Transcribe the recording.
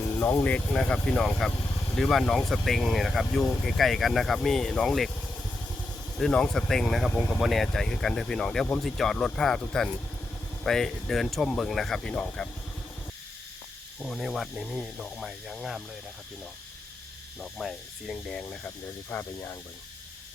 หน้องเล็กนะครับ พี่น้องครับ หรือว่าหน้องสเต็งเนี่ยนะครับอยู่ใกล้ๆกันนะครับ มีหน้องเหล็ก หรือหน้องสเต็งนะครับ ผมกับโบแน่ใจคือกันเด้อพี่น้องเดี๋ยวผมสิจอดรถพาทุกท่าน ไปเดินชมเบิงนะครับ พี่น้องครับ โอ้ในวัดนี่มีดอกไม้อย่างงามเลยนะครับ พี่น้อง ดอกไม้สีแดงๆนะครับเดี๋ยวสิพาไปย่างเบิง